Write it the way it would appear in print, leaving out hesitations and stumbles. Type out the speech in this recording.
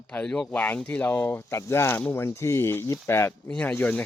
ไผ่ลวกหวานที่เราตัดหญ้าเมื่อวันที่ 28 มิถุนายน